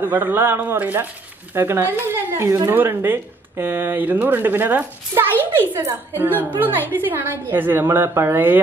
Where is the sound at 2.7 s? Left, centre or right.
Right.